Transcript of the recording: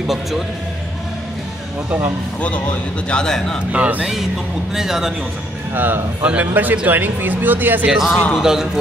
बकचोद। वो तो हम, वो तो हो, ये तो ज़्यादा है ना। हाँ। नहीं, तुम उतने ज़्यादा नहीं हो सकते। हाँ। और membership joining fees भी होती है ऐसे? Yes, 2400।